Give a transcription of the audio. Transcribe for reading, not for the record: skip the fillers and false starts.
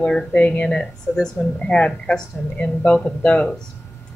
thing in it. So this one had custom in both of those.